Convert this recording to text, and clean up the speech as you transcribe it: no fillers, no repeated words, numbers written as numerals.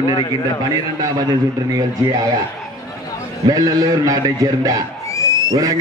இருக்கின்ற 12வது சுற்று நிகழ்ச்சியாக வெள்ளலூர் நாட்டைச் சேர்ந்த.